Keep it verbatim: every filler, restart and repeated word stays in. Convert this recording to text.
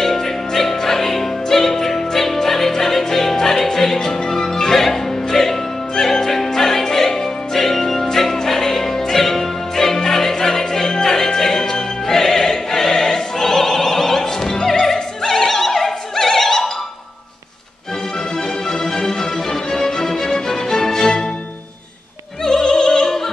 Tick, tick, tally, tick, tick, tick, tally, tally, tick, tally, tick, tick, tick, tick, tick, tally, tick, tick, tick, tally, tick, tick, tally, tally, tick, tally, tick, tick, tick,